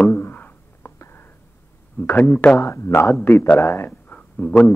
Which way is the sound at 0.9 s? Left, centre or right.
Left.